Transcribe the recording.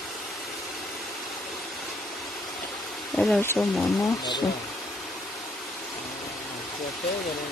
Đây là số món nó.